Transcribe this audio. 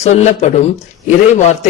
சொல்லப்படும் இறை வார்த்தை.